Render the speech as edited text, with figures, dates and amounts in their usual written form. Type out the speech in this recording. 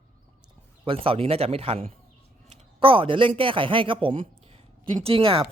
วันเสาร์นี้น่าจะไม่ทัน ก็เดี๋ยวเร่งแก้ไขให้ครับผม จริงๆอ่ะ